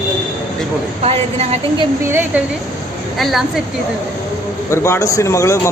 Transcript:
അടിപൊളി. പഴയതിനെക്കാട്ടും ഗംഭീരമായിട്ട് അവര് എല്ലാം സെറ്റ് ചെയ്തിട്ടുണ്ട്. ഒരുപാട് സിനിമകൾ.